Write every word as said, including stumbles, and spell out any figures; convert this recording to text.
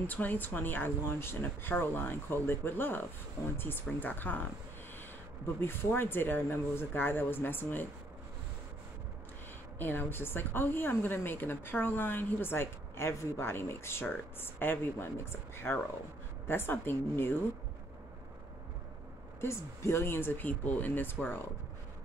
In twenty twenty, I launched an apparel line called Liquid Love on teespring dot com. But before I did, I remember it was a guy that was messing with. And I was just like, oh yeah, I'm gonna make an apparel line. He was like, everybody makes shirts. Everyone makes apparel. That's nothing new. There's billions of people in this world.